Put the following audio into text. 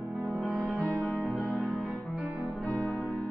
(no speech)